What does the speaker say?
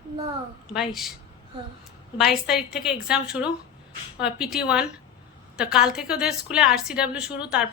না। 22। হ্যাঁ। 22 তারিখ থেকে এক্সাম শুরু, PT 1। তো কাল থেকে ওদের স্কুলে RCW শুরু। তারপর।